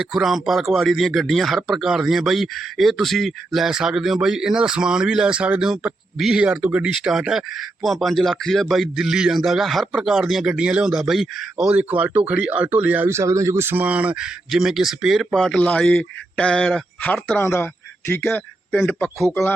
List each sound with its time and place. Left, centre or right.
0.0 s a man's voice: centre
6.9 s a man's voice: centre; by 13.1 s right
13.1 s speech: right
13.8 s a man's voice: centre
17.4 s a man's voice: left